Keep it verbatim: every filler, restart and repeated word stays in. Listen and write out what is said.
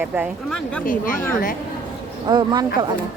บใด มันก็มีบ่ เอาแล้ว เออมันกับอันนั้น